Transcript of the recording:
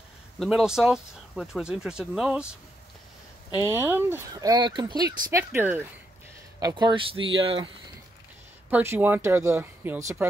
The Middle South, which was interested in those. And a complete Spectre. Of course, the parts you want are the, you know, suppressor.